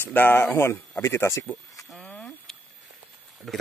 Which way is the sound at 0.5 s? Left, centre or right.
Left.